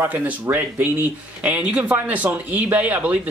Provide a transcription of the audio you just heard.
Rocking this red beanie, and you can find this on eBay. I believe the